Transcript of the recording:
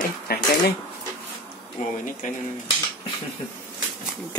Này cái này. Ngồi này cái này.